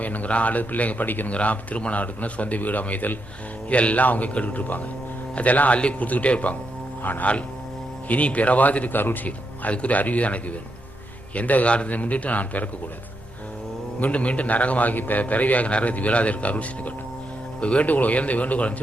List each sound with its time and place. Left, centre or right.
0.0 s speech: left
1.3 s a man's voice: left
7.0 s a man's voice: left
14.0 s a man's voice: left